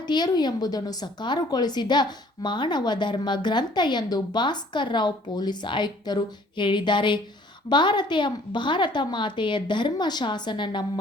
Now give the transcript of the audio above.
ಭಾರತೀಯರು ಎಂಬುದನ್ನು ಸಕಾರಗೊಳಿಸಿದ ಮಾನವ ಧರ್ಮ ಗ್ರಂಥ ಎಂದು ಭಾಸ್ಕರ್ ರಾವ್ ಪೊಲೀಸ್ ಆಯುಕ್ತರು ಹೇಳಿದ್ದಾರೆ. ಭಾರತ ಮಾತೆಯ ಧರ್ಮ ಶಾಸನ ನಮ್ಮ.